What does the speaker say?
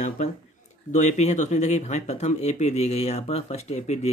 यहाँ पर दो एपी है, तो उसमें देखिए हमें प्रथम एपी दी गई है, यहाँ पर फर्स्ट एपी दी।